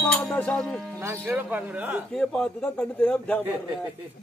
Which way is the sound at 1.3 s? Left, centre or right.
Right.